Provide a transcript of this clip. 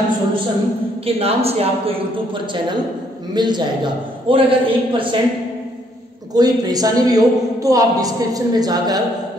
Solution के नाम से आपको यूट्यूब पर चैनल मिल जाएगा। और अगर 1% कोई परेशानी भी हो तो आप डिस्क्रिप्शन में जाकर।